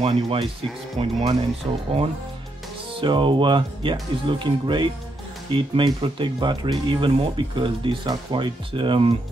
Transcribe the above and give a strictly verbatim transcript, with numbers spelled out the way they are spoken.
One U I six point one and so on. So uh, yeah, it's looking great. It may protect battery even more because these are quite um,